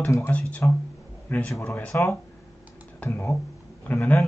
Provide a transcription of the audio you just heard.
등록할 수 있죠. 이런 식으로 해서 등록. 그러면은.